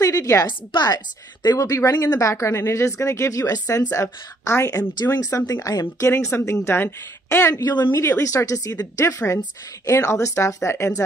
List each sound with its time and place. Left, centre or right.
0.0 s a woman's voice: left
0.5 s a woman's voice: left
7.5 s a woman's voice: left
8.2 s a woman's voice: left